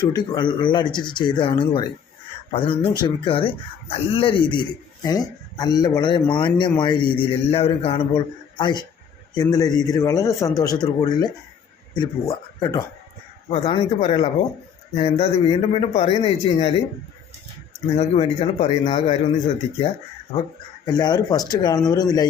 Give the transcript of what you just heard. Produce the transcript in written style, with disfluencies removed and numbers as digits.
കൂട്ടി വെള്ളം അടിച്ചിട്ട് ചെയ്തതാണെന്ന് പറയും. അപ്പം അതിനൊന്നും ശ്രമിക്കാതെ നല്ല രീതിയിൽ, നല്ല വളരെ മാന്യമായ രീതിയിൽ എല്ലാവരും കാണുമ്പോൾ ആയ് എന്നുള്ള രീതിയിൽ വളരെ സന്തോഷത്തോടു കൂടി ഇതിൽ പോവുക കേട്ടോ. അപ്പോൾ അതാണ് എനിക്ക് പറയാനുള്ളത്. അപ്പോൾ ഞാൻ എന്താ ഇത് വീണ്ടും വീണ്ടും പറയുന്നത് വെച്ച് കഴിഞ്ഞാൽ നിങ്ങൾക്ക് വേണ്ടിയിട്ടാണ് പറയുന്നത്. ആ കാര്യം ഒന്ന് ശ്രദ്ധിക്കുക. അപ്പോൾ എല്ലാവരും ഫസ്റ്റ് കാണുന്നവരൊന്ന് ലൈക്ക്.